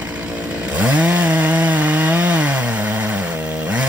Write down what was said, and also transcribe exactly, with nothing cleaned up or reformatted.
(no speech)